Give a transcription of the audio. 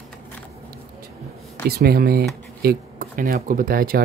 इसमें हमें एक, मैंने आपको बताया, चार।